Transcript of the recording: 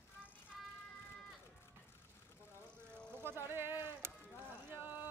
녹화 잘해. 안녕.